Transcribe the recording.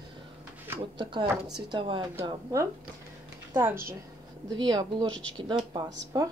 Вот такая вот цветовая гамма. Также две обложечки на паспорт.